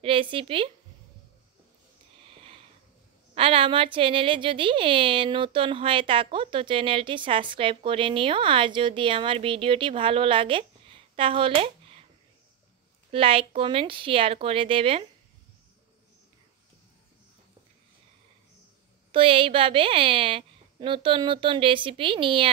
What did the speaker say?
Recipe. আর আমার চ্যানেলে যদি নতুন হয়ে থাকো তো চ্যানেলটি সাবস্ক্রাইব করে নিও। আর যদি আমার ভিডিওটি ভালো লাগে তাহলে like, comment, share করে দেবেন। তো এইভাবে নতুন নতুন রেসিপি নিয়ে।